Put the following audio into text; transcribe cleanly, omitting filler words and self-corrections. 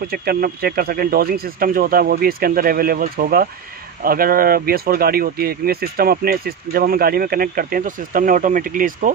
Check कर सकते हैं। डोजिंग सिस्टम जो होता है वो भी इसके अंदर अवेलेबल होगा अगर BS4 गाड़ी होती है, क्योंकि सिस्टम अपने जब हम गाड़ी में कनेक्ट करते हैं तो सिस्टम ने ऑटोमेटिकली इसको।